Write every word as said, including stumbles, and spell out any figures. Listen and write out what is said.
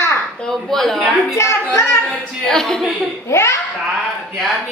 તો બોલો. વિચાર ત્યારની વાત અલગ જ છે મમ્મી. હે? ત્યારની.